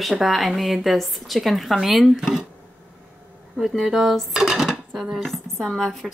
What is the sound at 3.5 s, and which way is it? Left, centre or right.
Dishes, centre.